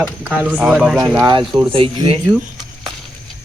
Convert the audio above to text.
આ ગાલ હોજવા બાબલા લાલ સોળ થઈ ગયું. બીજું.